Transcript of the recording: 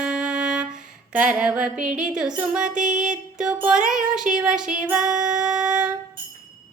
ಕರವ ಪಿಡಿದು ಸುಮತಿ ಇತ್ತು ಪೊರೆಯೋ ಶಿವ ಶಿವ.